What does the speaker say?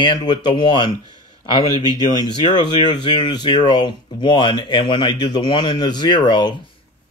And with the 1, I'm going to be doing 0, 0, 0, 0, 1, and when I do the 1 and the 0,